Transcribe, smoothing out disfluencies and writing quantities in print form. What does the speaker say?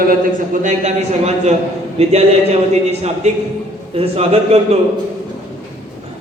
पुन्हा एकदा मी सर्वांचं विद्यालयाच्या वतीने शाब्दिक तसं स्वागत करतो.